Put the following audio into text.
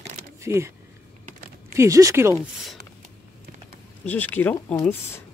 فيه 2 كيلو ونص، 2 كيلو ونص.